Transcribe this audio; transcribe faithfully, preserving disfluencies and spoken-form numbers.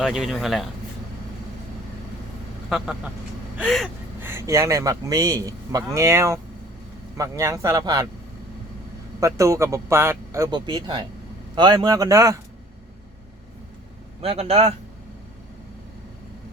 ออจะไปดูกันแหละ ยังในหมักมี่หมักแงวหมักยางสารพัด ประตูกับบปาดเออบปิดให้เฮ้ยเมื่อก่อนเด้อ เมื่อก่อนเด้อ